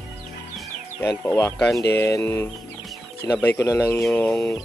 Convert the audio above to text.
Yan, pauwakan. Then sinabay ko na lang yung